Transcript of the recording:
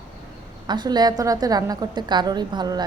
আসলে এত রাতে রান্না করতে কারোরই ভালো লাগে।